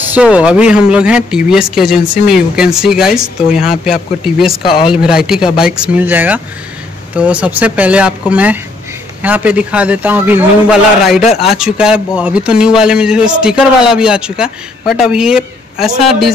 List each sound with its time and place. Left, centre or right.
0.1 s a man's voice: centre
4.6 s speech: centre
5.0 s a man's voice: centre